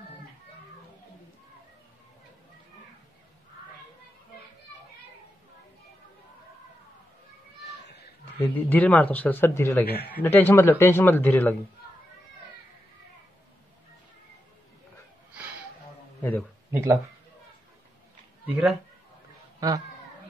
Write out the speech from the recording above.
धीरे मारता हूँ सर, सर धीरे लगे, टेंशन मत लो, टेंशन मत लो, धीरे लगे। ये देखो निकला, दिख रहा है? हाँ।